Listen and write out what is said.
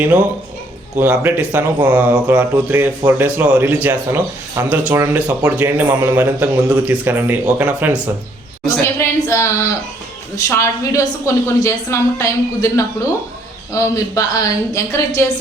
నేను అప్డేట్ ఇస్తాను. ఒక 2-3-4 డేస్లో రిలీజ్ చేస్తాను. అందరూ చూడండి, సపోర్ట్ చేయండి, మమ్మల్ని మరింత ముందుకు తీసుకెళ్ళండి. ఓకేనా friends? Okay friends, short videos కొన్ని కొన్ని చేస్తున్నాము టైం కుదిరినప్పుడు. మీరు ఎంకరేజ్ చేసి.